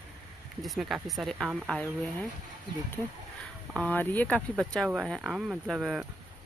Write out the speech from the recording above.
जिसमें काफ़ी सारे आम आए हुए हैं, देखिए। और ये काफ़ी बचा हुआ है आम, मतलब।